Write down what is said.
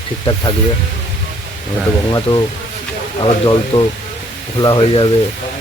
ঠিকঠাক থাকবে। তো গঙ্গা তো আবার জল তো ঘোলা হয়ে যাবে।